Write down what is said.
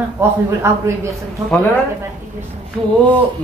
Oq yo'l obro'y bersin, Xola. Baraka bersin. Shu.